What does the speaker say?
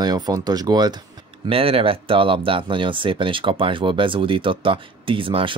Nagyon fontos gólt. Mellre vette a labdát nagyon szépen, és kapásból bezúdította 10 másodperc.